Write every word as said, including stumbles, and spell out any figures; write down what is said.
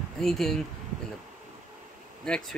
Anything in the next.